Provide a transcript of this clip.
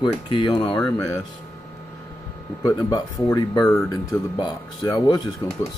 QuicKey on RMS. We're putting about 40 bird into the box. See, I was just going to put